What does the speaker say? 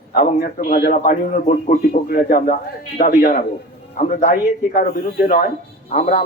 এবং নেত্রকোনা জেলা পানি উন্নয়ন বোর্ড কর্তৃপক্ষের কাছে আমরা দাবি জানাবো। আমরা দাঁড়িয়েছি কারো বিরুদ্ধে নয়, আমরা।